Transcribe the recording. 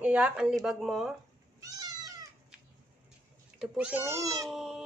Iyak ang libag mo. Ito po si Mimi.